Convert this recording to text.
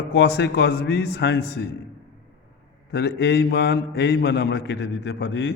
Cos A cos B sine C, তাহলে এই মান এই মান আমরা কেটে দিতে পারি।